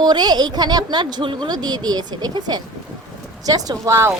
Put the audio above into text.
করে এইখানে আপনার ঝুলগুলো দিয়ে দিয়েছে, দেখেছেন? Just wow.